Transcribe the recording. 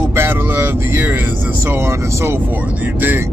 Battler of the Year is, and so on and so forth. You dig?